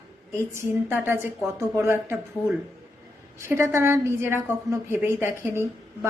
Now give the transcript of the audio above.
এই চিন্তাটা যে কত বড় একটা ভুল, সেটা তারা নিজেরা কখনো ভেবেই দেখেনি। বা।